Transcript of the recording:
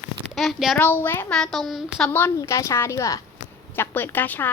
เอ๊ะเดี๋ยวเราแวะมาตรง summon กาชาดีกว่า อยากเปิดกาชา